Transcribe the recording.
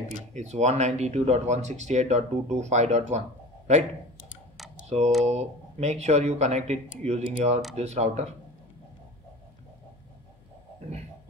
It's 192.168.225.1, right? So make sure you connect it using your this router.